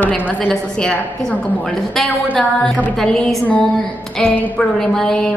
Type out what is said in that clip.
Problemas de la sociedad, que son como las deudas, el capitalismo, el problema de